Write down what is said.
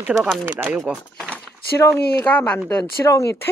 들어갑니다. 요거 지렁이가 만든 지렁이.